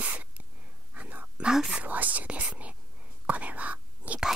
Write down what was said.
マウスウォッシュですね。これは2回。